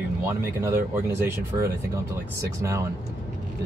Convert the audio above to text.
Even want to make another organization for it. I think I'm up to like 6 now, and